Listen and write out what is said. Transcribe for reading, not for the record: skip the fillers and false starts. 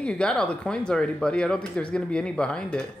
You got all the coins already, buddy. I don't think there's going to be any behind it.